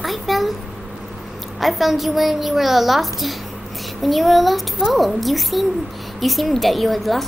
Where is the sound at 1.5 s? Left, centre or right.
Centre.